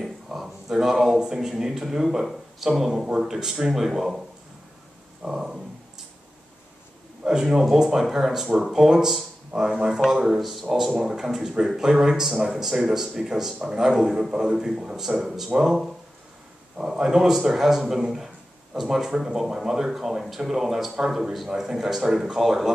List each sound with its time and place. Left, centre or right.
0.0 s speech: centre
5.2 s a sound: centre
7.2 s a man's voice: centre